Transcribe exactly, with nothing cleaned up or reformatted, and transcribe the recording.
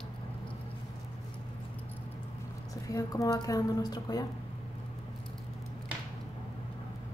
¿Se fijan cómo va quedando nuestro collar?